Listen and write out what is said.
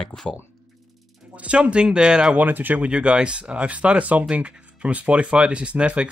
Microphone. Something that I wanted to check with you guys. I've started something from Spotify. This is NEFFEX.